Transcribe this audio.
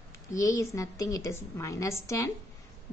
A is nothing, it is minus 10.